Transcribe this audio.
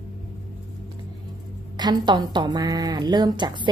ขั้นตอนต่อมาเริ่มจากเส้น